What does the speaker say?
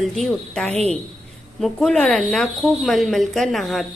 जल्दी उठता है। मुकुल और अन्ना खूब मल मल कर नहाते।